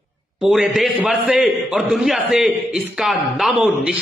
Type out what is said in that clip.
पूरे देश भर से और दुनिया से इसका नामो निशान।